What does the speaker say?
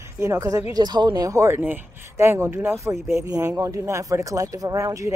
You know, because if you're just holding it and hoarding it, they ain't going to do nothing for you, baby. They ain't going to do nothing for the collective around you.